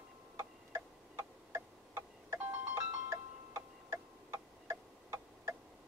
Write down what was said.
(no speech)